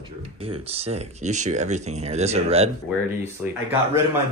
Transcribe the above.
Dude, sick. You shoot everything here. This a red? Where do you sleep? I got rid of my